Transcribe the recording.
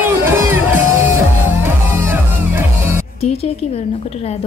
DJ එක ඉවර වෙනකොට රෑ.